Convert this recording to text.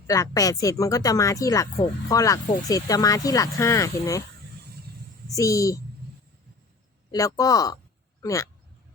หลัก8เสร็จมันก็จะมาที่หลัก6พอหลัก6เสร็จจะมาที่หลัก5เห็นไหม4แล้วก็เนี่ย